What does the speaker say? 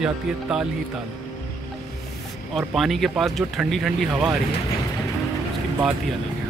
जाती है ताल ही ताल, और पानी के पास जो ठंडी ठंडी हवा आ रही है उसकी बात ही अलग है।